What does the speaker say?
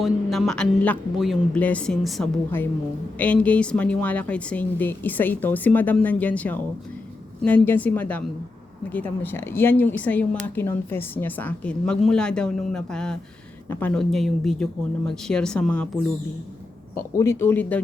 Na ma-unlock mo yung blessing sa buhay mo. Ayan guys, maniwala kahit sa hindi, isa ito. Si Madam nandyan siya oh. Nandyan si Madam. Nakita mo siya. Yan yung isa yung mga kinonfess niya sa akin. Magmula daw nung napanood niya yung video ko na mag-share sa mga pulubi. Paulit-ulit daw.